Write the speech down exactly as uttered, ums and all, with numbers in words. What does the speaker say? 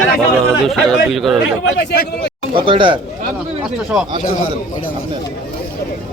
বারো হাজার দুশো টাকা বিক্রি করা হলো। কত এটা? আটশো।